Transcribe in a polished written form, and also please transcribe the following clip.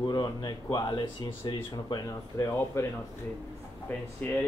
Nel quale si inseriscono poi le nostre opere, i nostri pensieri.